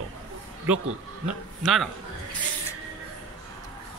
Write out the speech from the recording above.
6、7。